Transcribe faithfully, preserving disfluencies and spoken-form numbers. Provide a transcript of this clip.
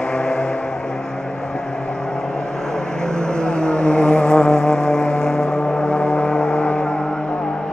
(no speech)